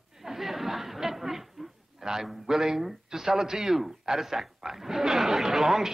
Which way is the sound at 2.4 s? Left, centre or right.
Centre.